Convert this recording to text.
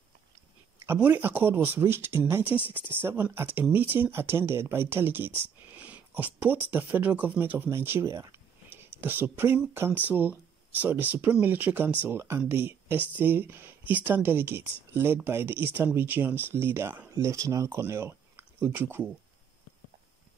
Aburi Accord was reached in 1967 at a meeting attended by delegates of both the federal government of Nigeria, the Supreme Military Council and the Eastern delegates led by the Eastern Region's leader, Lieutenant Colonel Ojukwu.